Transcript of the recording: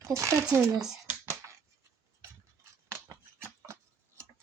Так, хто це у нас?